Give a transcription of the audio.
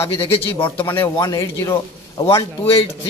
দাবি রেখেছি। বর্তমানে 180 1283।